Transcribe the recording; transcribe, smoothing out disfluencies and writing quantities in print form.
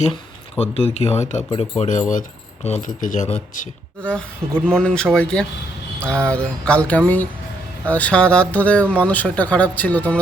কতদূর কী হয় তারপরে পরে আবার তোমাদেরকে জানাচ্ছি। গুড মর্নিং সবাইকে। আর কালকে আমি সারা রাত ধরে মানুষ শরীরটা খারাপ ছিল, তোমরা।